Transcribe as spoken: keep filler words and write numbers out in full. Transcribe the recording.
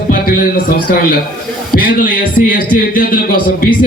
పార్టీలో సంస్కరణలు, పేదల, ఎస్సీ, ఎస్టీ విద్యార్థుల కోసం, బీసీ.